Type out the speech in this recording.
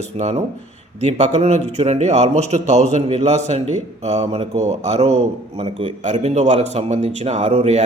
చేస్తున్నాను. దీని పక్కన చూడండి, ఆల్మోస్ట్ 1000 విల్లాస్ అండి. మనకు అరబిందో వాళ్ళకి సంబంధించిన ఆరో.